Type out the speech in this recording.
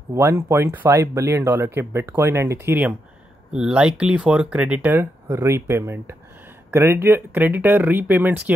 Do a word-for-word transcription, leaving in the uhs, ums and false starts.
one point five billion dollar के Bitcoin and Ethereum likely for creditor repayment. Creditor repayments की।